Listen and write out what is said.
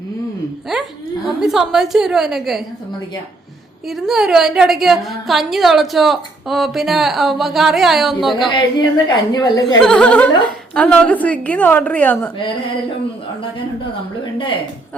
Mummy സമ്മതിച്ചു തരുമോ അതിനൊക്കെ? ഞാൻ സമ്മതിക്കാം. ഇരുന്ന് തരുമോ? അതിന്റെ ഇടയ്ക്ക് കഞ്ഞി തിളച്ചോ, പിന്നെ കറി ആയോ എന്ന് നോക്കാം. കഴിഞ്ഞ് കഞ്ഞി വല്ലതും കഴിക്കണമെങ്കിലോ? അത് നമുക്ക് സ്വിഗ്ഗിന്ന് ഓർഡർ ചെയ്യാന്ന്. വേറെ ആരെങ്കിലും ഉണ്ടാക്കാനുണ്ടോ? നമ്മള് വേണ്ടേ?